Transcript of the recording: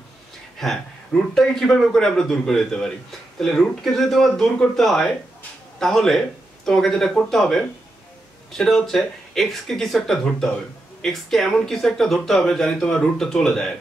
হ্যাঁ, রুটটাকে কিভাবে করে আমরা দূর করে দিতে পারি? তাহলে রুটকে যদি তোমার দূর করতে হয় তাহলে তোমাকে যেটা করতে হবে সেটা হচ্ছে এক্স কে কিছু একটা ধরতে হবে, এক্স কে এমন কিছু একটা ধরতে হবে জানি তোমার রুটটা চলে যায়।